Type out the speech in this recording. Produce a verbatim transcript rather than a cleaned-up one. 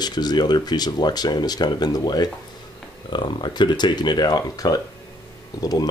Because the other piece of Lexan is kind of in the way. Um, I could have taken it out and cut a little